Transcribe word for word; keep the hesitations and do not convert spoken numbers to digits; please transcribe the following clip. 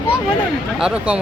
আরও কম।